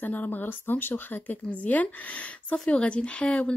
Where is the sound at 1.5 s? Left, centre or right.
Left.